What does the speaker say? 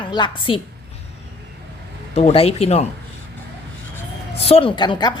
หลัก 10 ตัวใดพี่น้อง ส้นกันกับ